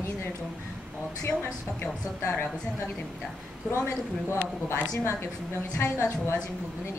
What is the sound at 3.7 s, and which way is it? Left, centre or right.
A man's voice, left.